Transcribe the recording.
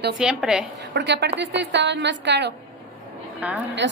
Siempre. Porque aparte este estaba más caro. Ah.